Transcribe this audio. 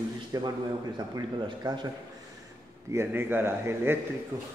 Un sistema nuevo que le están poniendo a las casas. Tiene garaje eléctrico.